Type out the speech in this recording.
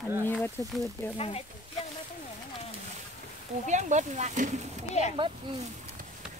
อันนี้วัชพืชเยอะมาก ปลูกเฟี้ยงเบิดนั่นละ เฟี้ยงเบิด